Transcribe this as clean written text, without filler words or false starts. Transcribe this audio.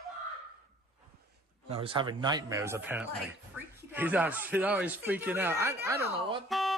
No, he's having nightmares apparently. Like freaking out. He's always freaking out. I don't know what.